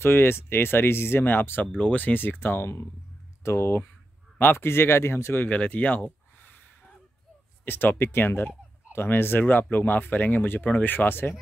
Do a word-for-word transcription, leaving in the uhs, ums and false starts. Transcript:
तो ये ये सारी चीज़ें मैं आप सब लोगों से ही सीखता हूँ, तो माफ़ कीजिएगा यदि हमसे कोई गलतियाँ हो इस टॉपिक के अंदर, तो हमें ज़रूर आप लोग माफ़ करेंगे, मुझे पूर्ण विश्वास है।